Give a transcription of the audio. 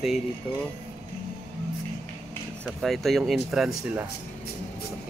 Stay dito. Saka ito yung entrance nila. Malaki.